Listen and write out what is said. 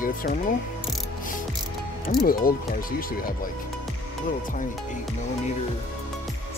Negative terminal. I remember the old cars, they used to have like little tiny 8mm.